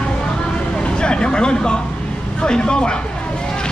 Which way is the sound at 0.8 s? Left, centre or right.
Left.